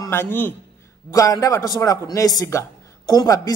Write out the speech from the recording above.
Mmanyi gwandaba tosobola kuneesiga kumpa.